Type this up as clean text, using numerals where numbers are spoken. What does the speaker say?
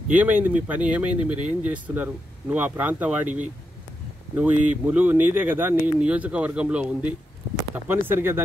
ఏమైంది మీ పని, ఏమైంది, మీరు ఏం చేస్తున్నారు, నువ్వు ఆ ప్రాంతవాడివి, నువ్వు ఈ ములుగు నీదే కదా, నీ నియోజకవర్గంలో ఉంది, తప్పనిసరిగా.